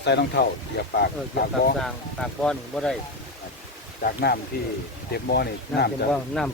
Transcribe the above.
ใส่รองเท้าเหยียบปาก เออเหยียบ ปากบ่อ ปากสร้างปากบ่อนี่บ่ได้ จากน้ำที่เต็มบ่อนี่ น้ำ น้ำจะ เต็มบ่อน้ำ